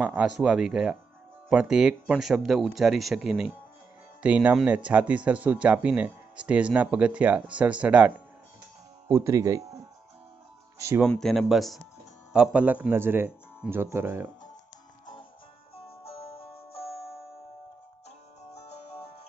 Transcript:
આંસુ આવી ગયા, પણ તે એક પણ શબ્દ ઉચ્ચારી શકી નહીં. તે ઇનામને છાતી સરસું ચાપીને સ્ટેજના પગથિયા સડસડાટ ઉતરી ગઈ. શિવમ તેને બસ અપલક નજરે જોતો રહ્યો.